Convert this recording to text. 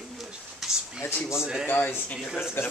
Actually, one of the guys.